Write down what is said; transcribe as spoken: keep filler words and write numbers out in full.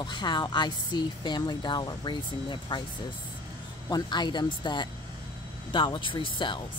How I see Family Dollar raising their prices on items that Dollar Tree sells.